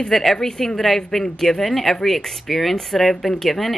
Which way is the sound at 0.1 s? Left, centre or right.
Centre.